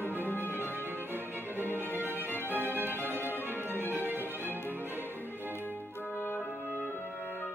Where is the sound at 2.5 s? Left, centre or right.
Right.